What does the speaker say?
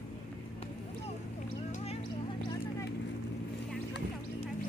如果我们走的话，样子的话，需要大概2个小时才。